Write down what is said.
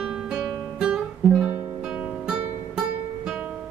(no speech)